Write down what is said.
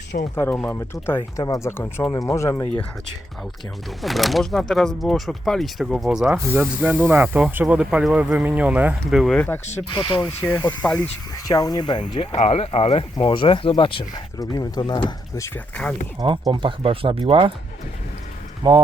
Starą mamy tutaj, temat zakończony, możemy jechać autkiem w dół. Dobra, można teraz było już odpalić tego woza, ze względu na to, przewody paliwowe wymienione były. Tak szybko to on się odpalić chciał nie będzie, ale może zobaczymy. Zrobimy to ze świadkami. O, pompa chyba już nabiła.